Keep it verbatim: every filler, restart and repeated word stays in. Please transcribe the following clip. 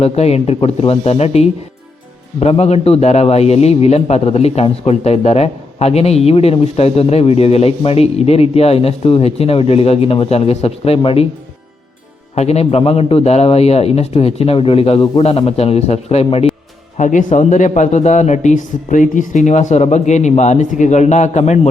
ಮೂಲಕ ಎಂಟ್ರಿ ಕೊಡ್ತಿರುವಂಥ ನಟಿ ಬ್ರಹ್ಮಗಂಟು ಧಾರಾವಾಹಿಯಲ್ಲಿ ವಿಲನ್ ಪಾತ್ರದಲ್ಲಿ ಕಾಣಿಸ್ಕೊಳ್ತಾ ಇದ್ದಾರೆ. ಹಾಗೆಯೇ ಈ ವಿಡಿಯೋ ನಿಮ್ಗೆ ಇಷ್ಟ ಆಯಿತು ಅಂದರೆ ವಿಡಿಯೋಗೆ ಲೈಕ್ ಮಾಡಿ. ಇದೇ ರೀತಿಯ ಇನ್ನಷ್ಟು ಹೆಚ್ಚಿನ ವಿಡಿಯೋಗಳಿಗಾಗಿ ನಮ್ಮ ಚಾನಲ್ಗೆ ಸಬ್ಸ್ಕ್ರೈಬ್ ಮಾಡಿ. ಹಾಗೆಯೇ ಬ್ರಹ್ಮಗಂಟು ಧಾರಾವಾಹಿಯ ಇನ್ನಷ್ಟು ಹೆಚ್ಚಿನ ವಿಡಿಯೋಗಳಿಗಾಗೂ ಕೂಡ ನಮ್ಮ ಚಾನಲ್ಗೆ ಸಬ್ಸ್ಕ್ರೈಬ್ ಮಾಡಿ. ಹಾಗೆ ಸೌಂದರ್ಯ ಪಾತ್ರದ ನಟಿ ಪ್ರೀತಿ ಶ್ರೀನಿವಾಸ್ ಅವರ ಬಗ್ಗೆ ನಿಮ್ಮ ಅನಿಸಿಕೆಗಳನ್ನ ಕಮೆಂಟ್.